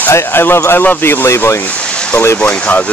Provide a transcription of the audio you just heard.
I love the labeling cause.